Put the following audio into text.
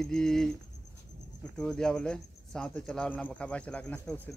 ᱤᱫᱤ ᱦᱚᱴᱚ ᱟᱫᱮᱭᱟ ᱵᱚᱞᱮ, ᱥᱟᱶᱛᱮ ᱪᱟᱞᱟᱣ ᱞᱮᱱᱟ, ᱵᱟᱠᱷᱟᱡ ᱵᱟᱭ ᱪᱟᱞᱟᱜ ᱠᱟᱱᱟ ᱥᱮ ᱩᱥᱟᱹᱫ᱾